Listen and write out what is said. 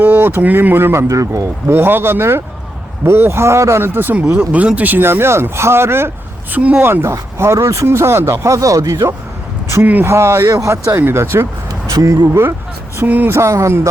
독립문을 만들고 모화관을, 모화라는 뜻은 무슨 뜻이냐면 화를 숭모한다, 화를 숭상한다. 화가 어디죠? 중화의 화자입니다. 즉 중국을 숭상한다.